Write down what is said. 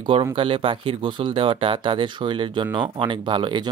গরমকালে পাখির গোসল দেওয়াটা তাদের শরীরের জন্য অনেক ভালো।